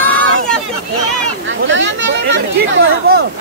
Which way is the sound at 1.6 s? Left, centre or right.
Right.